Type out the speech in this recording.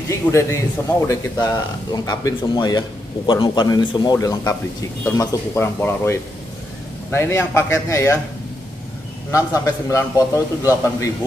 Jig udah semua udah kita lengkapin semua ya. Ukuran-ukuran ini semua udah lengkap di jig, termasuk ukuran Polaroid. Nah, ini yang paketnya ya. 6 sampai 9 foto itu 8.000.